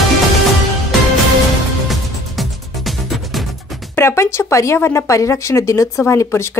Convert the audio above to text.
ప్రపంచ పర్యావరణ పరిరక్షణ దినోత్సవాన్ని.